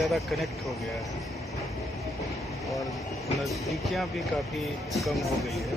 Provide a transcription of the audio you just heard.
ज़्यादा कनेक्ट हो गया है और नज़दीकियाँ भी काफ़ी कम हो गई है।